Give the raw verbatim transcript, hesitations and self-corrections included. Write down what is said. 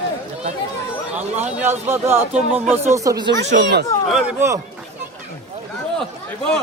Allah'ın yazmadığı atom bombası olsa bize bir şey olmaz. Evet İbo. İbo.